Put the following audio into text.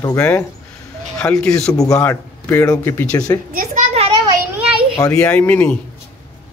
हो गए, हल्की सी सुबुगाहट पेड़ों के पीछे से। जिसका घर है वही नहीं आई। और ये आई मिनी।